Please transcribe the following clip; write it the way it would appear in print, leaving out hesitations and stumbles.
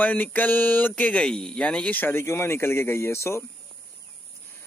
निकल के गई, यानी कि शादी की उम्र निकल के गई है। सो।